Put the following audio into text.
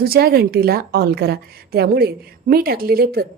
बाजूच्या घंटीला ऑल करा, त्यामुळे मी टाकलेले प्रत्येक